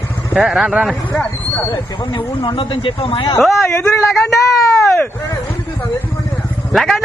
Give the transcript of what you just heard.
రాను రాను. చివరిని ఊరిని ఉండొద్దని చెప్పామాయా. ఓ ఎదురు లగండి లగండి.